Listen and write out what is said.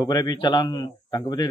ଉପରେ ବି ଚାଲାଣ ତାଙ୍କ ଭିତରେ।